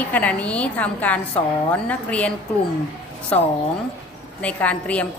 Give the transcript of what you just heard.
ขณะนี้ทำการสอนนักเรียนกลุ่ม 2 ในการเตรียม